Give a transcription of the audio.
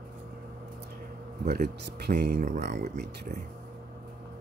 But it's playing around with me today.